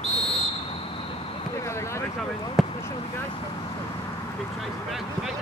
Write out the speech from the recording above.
Keep chasing back.